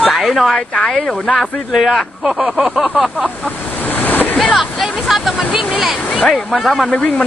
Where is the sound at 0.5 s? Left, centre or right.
Centre.